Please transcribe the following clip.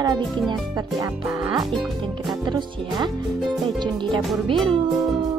Cara bikinnya seperti apa? Ikutin kita terus ya. Stay tune di Dapur Biru.